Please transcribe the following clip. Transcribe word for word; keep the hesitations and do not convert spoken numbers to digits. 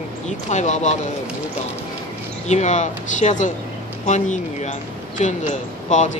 一块八八的木板，一面写着“欢迎员真的报警。”